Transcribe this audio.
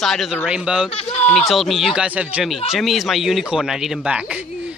Side of the rainbow, and he told me you guys have Jimmy. Jimmy is my unicorn. I need him back.